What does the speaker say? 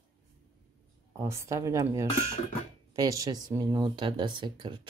Ostavljam još 5-6 minuta da se krčka.